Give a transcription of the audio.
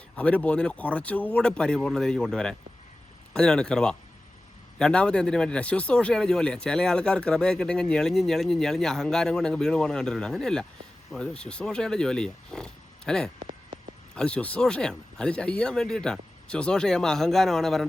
അവർ പോകുന്നതിന് കുറച്ചുകൂടെ പരിപൂർണതയിലേക്ക് കൊണ്ടുവരാൻ, അതിനാണ് കൃപ. രണ്ടാമത്തെ എന്തിനു വേണ്ടിയിട്ടാണ്? ശുശ്രൂഷയുടെ ജോലിയാണ്. ചില ആൾക്കാർ കൃപയൊക്കെ ഇട്ടെങ്കിൽ ഞെളിഞ്ഞ് ഞെളിഞ്ഞ് ഞെളിഞ്ഞ് അഹങ്കാരം കൊണ്ട് അങ്ങ് വീണ് പോകണം കണ്ടിട്ടുണ്ട്. അങ്ങനെയല്ല, അത് ശുശ്രൂഷയുടെ ജോലിയാണ് അല്ലേ? അത് ശുശ്രൂഷയാണ്, അത് ചെയ്യാൻ വേണ്ടിയിട്ടാണ്. ശുശ്രൂഷ ചെയ്യുമ്പോൾ അഹങ്കാരമാണ് വരേണ്ടത്.